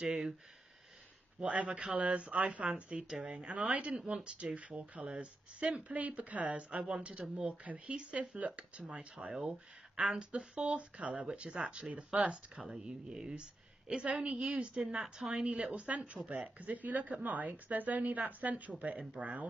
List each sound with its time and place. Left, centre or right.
0.0 s speech: centre
1.4 s a woman's voice: right